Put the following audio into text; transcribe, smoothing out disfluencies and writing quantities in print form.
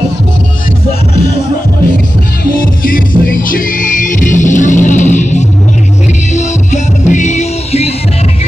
Coisas não está no que senti, mas sim no caminho que segue.